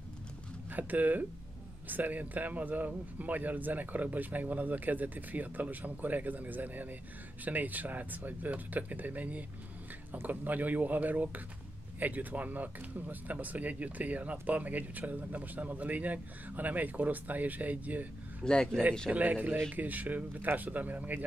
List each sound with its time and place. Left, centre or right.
0.7 s speech: right
18.4 s speech: centre
19.1 s speech: right